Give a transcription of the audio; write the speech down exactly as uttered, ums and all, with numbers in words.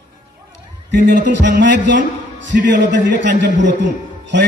তিনজন সাংমা একজন, সিবি আলাদা হিরে কাঞ্চনপুরতুন। হয়।